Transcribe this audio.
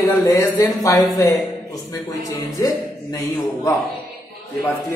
अगर less than 5 है उसमें कोई चेंज नहीं होगा। ये बात।